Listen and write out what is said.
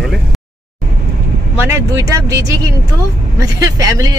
মানে দুইটা ব্রিজই কিন্তু মানে ফ্যামিলি।